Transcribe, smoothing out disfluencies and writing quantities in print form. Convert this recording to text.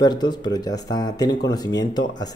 Expertos, pero ya tienen conocimiento.